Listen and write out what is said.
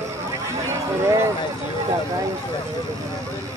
Ere,